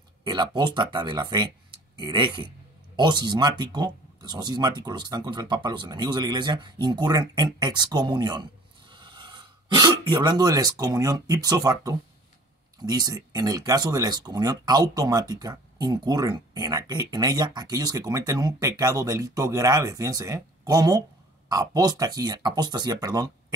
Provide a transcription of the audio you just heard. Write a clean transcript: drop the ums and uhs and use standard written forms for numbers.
El apóstata de la fe, hereje o cismático, que son cismáticos los que están contra el Papa, los enemigos de la Iglesia, incurren en excomunión. Y hablando de la excomunión ipso facto, dice, en el caso de la excomunión automática, incurren en ella aquellos que cometen un pecado delito grave, fíjense, como apostasía,